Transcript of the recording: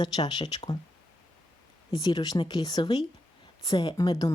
За чашечку. Зірочник лісовий – це медоносний.